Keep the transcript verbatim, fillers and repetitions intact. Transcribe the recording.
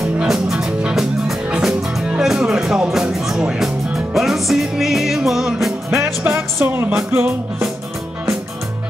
There's a little bit of cold blooded for you. Well, I'm sitting here wondering, matchbox all of my clothes.